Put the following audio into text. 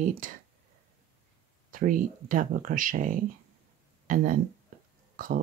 3 double crochet, and then close.